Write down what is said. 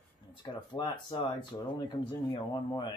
It's got a flat side, so it only comes in here one way.